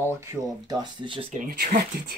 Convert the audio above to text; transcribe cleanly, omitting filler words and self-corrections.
Molecule of dust is just getting attracted to.